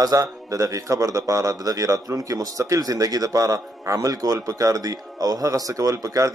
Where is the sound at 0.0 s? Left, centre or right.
Right.